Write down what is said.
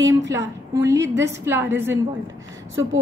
Same flower, only this flower is involved. So